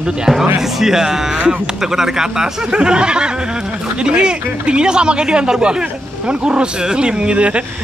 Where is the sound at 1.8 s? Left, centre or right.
Centre.